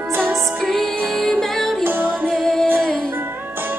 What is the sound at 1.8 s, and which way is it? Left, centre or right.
Music, right.